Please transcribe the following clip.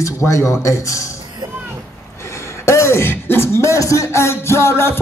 While you're on earth. Hey, His mercy endureth.